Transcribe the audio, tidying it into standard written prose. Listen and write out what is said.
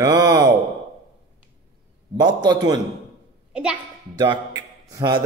No. بطة. Duck. Duck. هذا.